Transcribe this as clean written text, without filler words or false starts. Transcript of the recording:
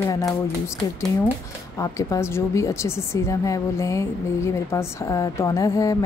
है ना वो यूज़ करती हूँ। आपके पास जो भी अच्छे से सीरम है वो लें। ये मेरे पास टोनर है।